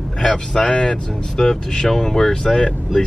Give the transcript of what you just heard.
Have signs and stuff to show them where it's at. At least.